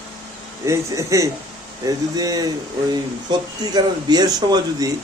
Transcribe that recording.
এই যদি ওই সত্যিকারের বিয়ের সময় যদি।